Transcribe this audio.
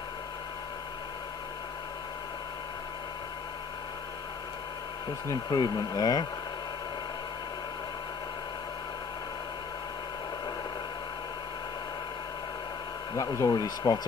There's an improvement there. That was already spot